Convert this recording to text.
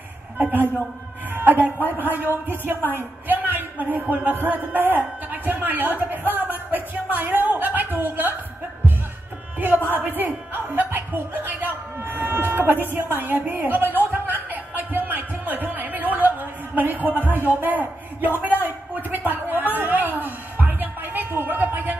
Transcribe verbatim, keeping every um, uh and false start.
ไอ้พายงไอ้แดกควายพายงที่เชียงใหม่ เชียงใหม่ มันให้คนมาฆ่าฉันแม่ จะไปเชียงใหม่เหรอ เราจะไปฆ่ามันไปเชียงใหม่แล้ว แล้วไปถูกเหรอ พี่ก็พาไปสิ เอ้าแล้วไปถูกหรือไงเรา ก็ไปที่เชียงใหม่ไงพี่ ก็ไม่รู้ทั้งนั้นเนี่ยไปเชียงใหม่เชียงใหม่เชียงไหนไม่รู้เรื่องเลย มันให้คนมาฆ่าโยมแม่ยอมไม่ได้กูจะไปตัดหัวมัน ไปยังไปไม่ถูกแล้วจะไปยัง